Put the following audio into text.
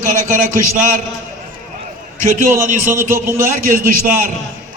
Kara kara kışlar. Kötü olan insanı toplumda herkes dışlar.